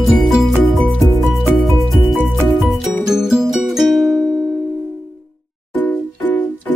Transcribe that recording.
(no speech)